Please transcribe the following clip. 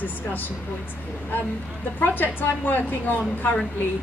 Discussion points. The project I'm working on currently